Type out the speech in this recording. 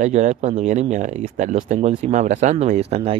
A llorar cuando vienen y los tengo encima abrazándome y están ahí.